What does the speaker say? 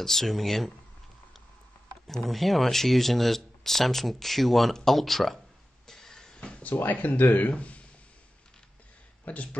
Zooming in. And here I'm actually using the Samsung Q1 Ultra. So what I can do, I just